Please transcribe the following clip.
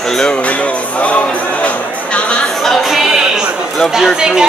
Hello, hello, hello, hello. Tama? Okay. That's it, Love your crew.